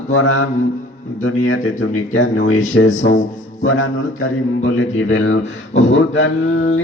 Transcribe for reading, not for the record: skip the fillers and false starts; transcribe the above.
কোরআন দুনিয়াতে তুমি কেন এসেছো? কোরআনুল কারীম বলে দিবেন, হুদাল।